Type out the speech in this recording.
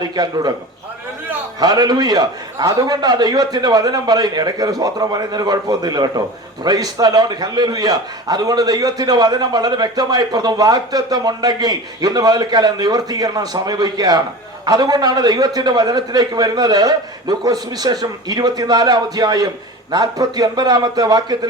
തുടങ്ങും. ഹല്ലേലൂയ. അതുകൊണ്ടാ ദൈവത്തിന്റെ വചനം പറയുന്നത്. ഇടയ്ക്കൊരു സ്തോത്രം പറയുന്നതിന് കുഴപ്പമൊന്നുമില്ല കേട്ടോ. Praise the Lord. Hallelujah. അതുകൊണ്ട് ദൈവത്തിന്റെ വചനം വളരെ വ്യക്തമായി പറഞ്ഞു, വാഗ്ദത്തം ഉണ്ടെങ്കിൽ ഇന്ന് പകൽക്കാലം നിവർത്തീകരണം സമീപിക്കുകയാണ്. അതുകൊണ്ടാണ് ദൈവത്തിന്റെ വചനത്തിലേക്ക് വരുന്നത്. ലൂക്കോസ് സുവിശേഷം 24-ാം അധ്യായം 49-ാമത്തെ വാക്യത്തിൽ.